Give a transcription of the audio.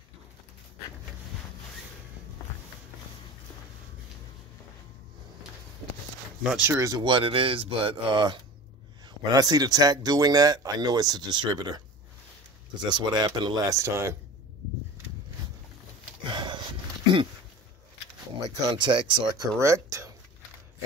Not sure as to what it is, but when I see the tach doing that, I know it's a distributor, because that's what happened the last time. All my contacts are correct.